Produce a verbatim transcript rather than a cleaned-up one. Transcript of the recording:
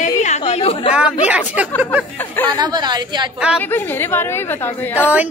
आप भी आ जाओ। खाना बना रही थी आज। आप कुछ मेरे बारे में भी बता दो यार। तो।